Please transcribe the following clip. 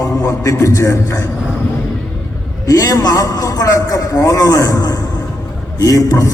വർദ്ധിപ്പിച്ചു തരട്ടെ. ഈ മഹത്തുക്കളൊക്കെ പോന്നത് ഈ.